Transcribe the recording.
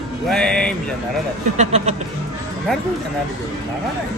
ウェーイみたいにならない。なるときはなるけど、ならない。